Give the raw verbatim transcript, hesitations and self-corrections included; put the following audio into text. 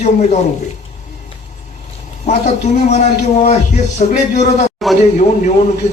उमेदवार उभे. मग आता तुम्ही म्हणाल की बाबा, हे सगळेच विरोधामध्ये घेऊन निवडणुकीत.